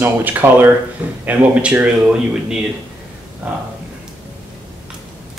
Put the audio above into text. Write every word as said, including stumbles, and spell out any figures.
Know which color and what material you would need. Um,